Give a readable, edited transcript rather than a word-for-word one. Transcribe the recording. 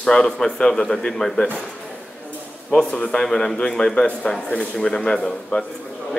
Proud of myself that I did my best. Most of the time when I'm doing my best, I'm finishing with a medal, but